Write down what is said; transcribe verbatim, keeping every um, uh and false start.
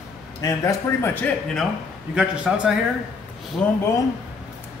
And that's pretty much it, you know. You got your salsa here. Boom, boom.